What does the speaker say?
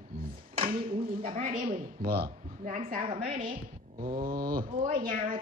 มื้อนี้อุ๋งอิ๋งกับมาเด้มื้อนี้ บ่ หลานสาวกับมาเด้ โอ้ โอ้ย ย่าว่า